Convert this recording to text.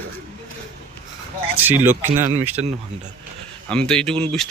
শ্রী লক্ষ্মীনারায়ণ মিষ্টান্ন ভাণ্ডার। আমি তো এইটুকুন বুঝতে।